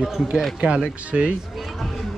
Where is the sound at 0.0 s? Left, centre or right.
Centre.